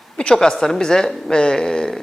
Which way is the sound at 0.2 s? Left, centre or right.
Centre.